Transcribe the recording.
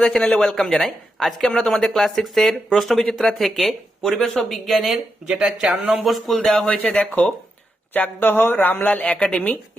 চ্যানেলে welcome জানাই। আজকে আমরা তোমাদের ক্লাস 6 এর প্রশ্ন বিচিত্রা থেকে পরিবেশ ও বিজ্ঞানের যেটা 4 নম্বর স্কুল দেওয়া হয়েছে, দেখো চাকদহ রামলাল একাডেমি।